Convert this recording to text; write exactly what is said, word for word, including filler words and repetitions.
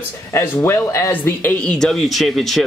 As well as the A E W Championship.